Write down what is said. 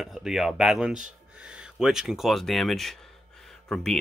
The Badlands, which can cause damage from beating.